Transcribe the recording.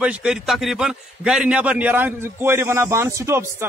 بجہِ قریب تقریٖباً گرِ نٮ۪بر نیران، کورِ وَنان بہٕ اَنہٕ سٹوو۔